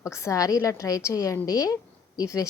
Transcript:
ఒకసారి ఇలా ట్రై చేయండి. ఈ.